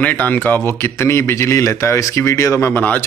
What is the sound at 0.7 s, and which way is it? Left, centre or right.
Speech, left.